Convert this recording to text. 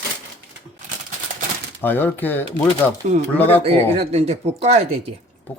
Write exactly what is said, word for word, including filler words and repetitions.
아, 이렇게 물에다 응, 불러갖고 이럴 때 이제 볶아야 되지.